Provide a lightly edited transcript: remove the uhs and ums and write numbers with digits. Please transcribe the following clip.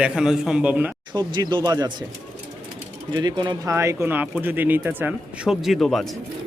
দেখানো সম্ভব না। সবজি দোবাজ আছে, যদি কোনো ভাই কোনো আপু যদি নিতে চান সবজি দোবাজ।